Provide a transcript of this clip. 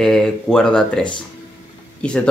Cuerda 3. Y se